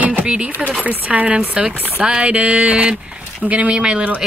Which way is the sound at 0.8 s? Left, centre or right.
Right.